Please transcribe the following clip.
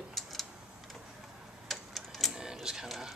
And then just kind of